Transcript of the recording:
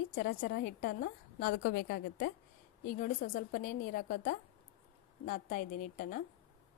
ಚರ ಚರ ಹಿಟ್ಟನ್ನು ನಾದ್ಕೋಬೇಕಾಗತ್ತೆ. ಈಗ ನೋಡಿ, ಸ್ವಲ್ಪ ಸ್ವಲ್ಪನೇ ನೀರು ಹಾಕೋತಾ ನಾದ್ತಾ ಇದ್ದೀನಿ ಹಿಟ್ಟನ್ನು.